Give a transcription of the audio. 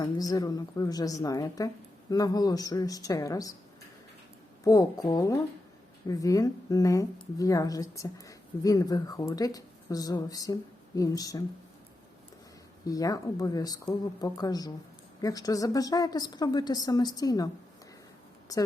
Візерунок ви вже знаєте. Наголошую ще раз, по колу він не в'яжеться, він виходить зовсім іншим. Я обов'язково покажу. Якщо забажаєте, спробуйте самостійно. Це